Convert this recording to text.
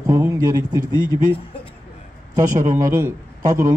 Hukukun gerektirdiği gibi taşeronları kadrolu.